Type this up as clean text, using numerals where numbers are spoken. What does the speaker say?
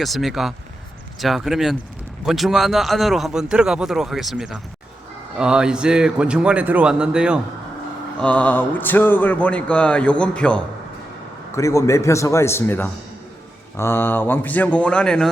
겠습니까? 자, 그러면 곤충관 안으로 한번 들어가 보도록 하겠습니다. 이제 곤충관에 들어왔는데요. 우측을 보니까 요금표 그리고 매표소가 있습니다. 왕피천 공원 안에는